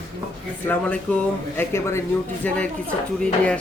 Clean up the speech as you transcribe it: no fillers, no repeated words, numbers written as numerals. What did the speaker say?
আসসালামু আলাইকুম। একেবারে নিউ ডিজাইনের কিছু চুড়ি নিয়ে।